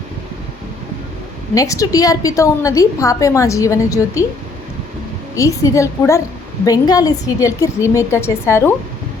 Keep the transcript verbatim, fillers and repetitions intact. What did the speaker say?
Next టీఆర్పీతో ఉన్నది పాపే మా జీవన జ్యోతి. ఈ సీరియల్ కూడా బెంగాలీ సీరియల్కి రీమేక్గా చేశారు.